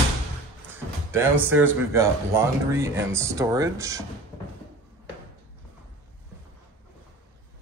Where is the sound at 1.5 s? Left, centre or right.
Centre.